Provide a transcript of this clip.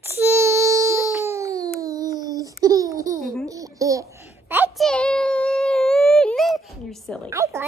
You're silly.